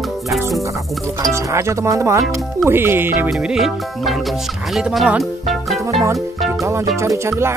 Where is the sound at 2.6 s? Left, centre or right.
Right.